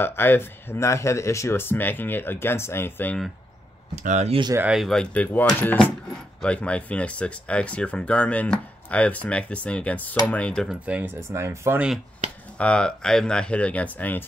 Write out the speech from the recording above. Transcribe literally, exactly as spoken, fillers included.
Uh, I have not had the issue of smacking it against anything. Uh, usually I like big watches, like my Fenix six X here from Garmin. I have smacked this thing against so many different things, it's not even funny. Uh, I have not hit it against anything.